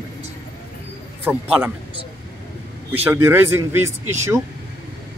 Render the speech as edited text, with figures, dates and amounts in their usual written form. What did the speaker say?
From Parliament. We shall be raising this issue.